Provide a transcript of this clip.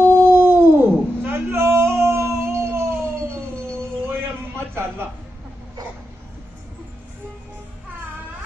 चलो यम्मा चालला.